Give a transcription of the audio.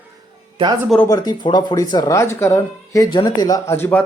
त्याचबरोबर ती फोडाफोडीचं राजकारण हे जनतेला अजिबात.